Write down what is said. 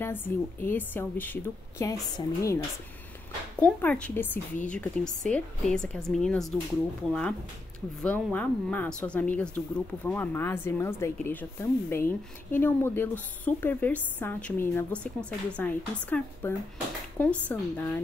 Brasil. Esse é o vestido Kessia, meninas. Compartilhe esse vídeo que eu tenho certeza que as meninas do grupo lá vão amar, suas amigas do grupo vão amar, as irmãs da igreja também. Ele é um modelo super versátil, menina. Você consegue usar aí com escarpão, com sandália.